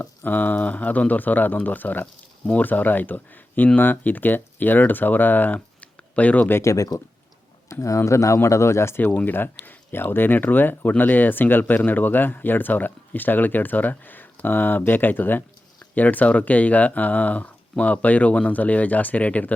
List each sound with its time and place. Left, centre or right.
0.0 s speech: left
5.5 s a sound: left
6.6 s speech: left
7.7 s speech: left
9.0 s speech: left